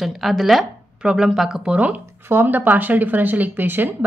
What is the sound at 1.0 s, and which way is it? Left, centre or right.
Speech, centre.